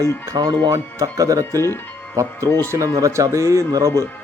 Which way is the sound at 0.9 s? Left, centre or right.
Right.